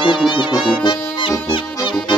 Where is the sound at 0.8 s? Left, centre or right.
Left.